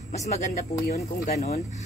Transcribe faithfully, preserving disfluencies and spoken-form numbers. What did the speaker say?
Mas maganda po yun kung ganon.